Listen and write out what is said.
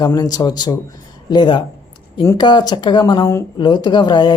గమనించవచ్చు. లేదా ఇంకా చక్కగా మనం లోతుగా వ్రాయాలి.